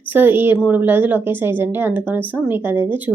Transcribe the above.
So ఈ 3 బ్లౌజులు ఒకే size అండి, అందుకోసం మీకు అదైతే.